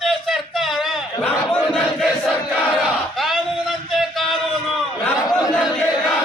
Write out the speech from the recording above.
ಸರ್ಕಾರ, ಕಾನೂನಂತೆ ಕಾನೂನು.